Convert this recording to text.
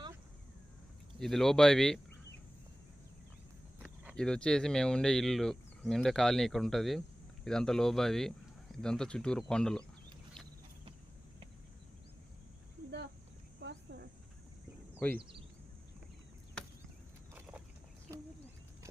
ఇది లోబావి. ఇది వచ్చేసి మేము ఉండే ఇల్లు, మేము ఉండే కాలనీ ఇక్కడ ఉంటుంది. ఇదంతా లోబావి, ఇదంతా చుట్టూరు కొండలు. కొయ్యి.